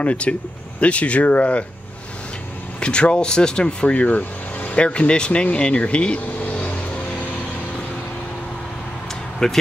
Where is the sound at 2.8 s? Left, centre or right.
Left.